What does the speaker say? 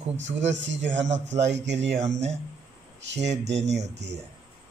खूबसूरत सी जो है ना फ्लाई के लिए हमने शेप देनी होती है।